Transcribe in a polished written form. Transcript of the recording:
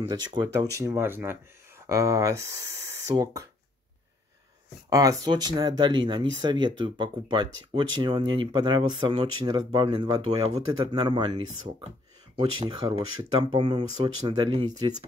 Секундочку, это очень важно. Сок. Сочная долина. Не советую покупать. Очень он мне не понравился, он очень разбавлен водой. А вот этот нормальный сок. Очень хороший. Там, по-моему, в Сочной долине 35.